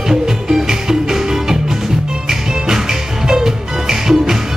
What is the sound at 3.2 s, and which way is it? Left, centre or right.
Music, centre.